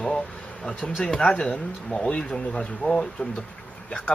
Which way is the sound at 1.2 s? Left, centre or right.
Left.